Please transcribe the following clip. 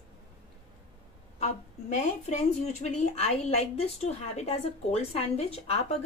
अब मैं friends usually I like this to have it as a cold sandwich. आप अगर